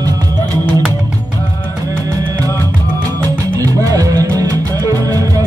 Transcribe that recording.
Ìgbà ẹni.